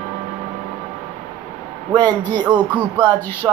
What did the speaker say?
Wendy Okupa du.